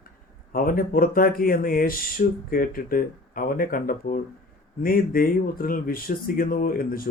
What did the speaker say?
അവനെ പുറത്താക്കി എന്ന് യേശു കേട്ടിട്ട് അവനെ കണ്ടപ്പോൾ, നീ ദൈവപുത്രനിൽ വിശ്വസിക്കുന്നുവോ എന്ന്.